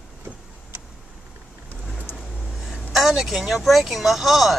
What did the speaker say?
Anakin, you're breaking my heart.